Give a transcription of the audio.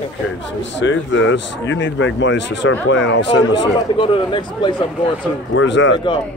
Okay, so save this. You need to make money, so start playing. I'll send this in. I'm about to go to the next place I'm going to. Where's that? Take off.